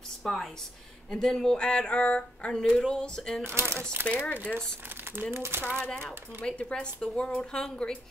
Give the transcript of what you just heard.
spice. And then we'll add our noodles and our asparagus, and then we'll try it out and make the rest of the world hungry.